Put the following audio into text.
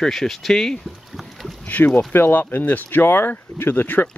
Nutritious tea. She will fill up in this jar to the trip.